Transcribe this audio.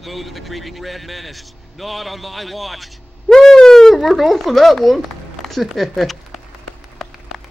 Abode of the creeping red menace. Not on my watch. Woo! We're going for that one.